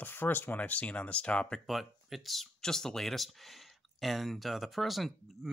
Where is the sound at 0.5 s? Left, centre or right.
Left.